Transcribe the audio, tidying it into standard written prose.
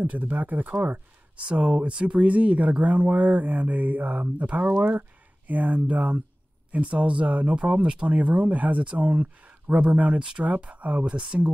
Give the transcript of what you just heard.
Into the back of the car. So it's super easy. You got a ground wire and a power wire, and installs no problem. There's plenty of room. It has its own rubber mounted strap with a single